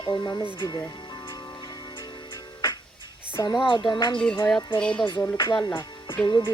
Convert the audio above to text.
Olmamız gibi. Sana adanan bir hayat var, o da zorluklarla dolu bir.